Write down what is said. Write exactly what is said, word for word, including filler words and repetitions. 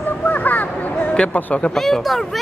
¿Qué pasó? ¿Qué pasó?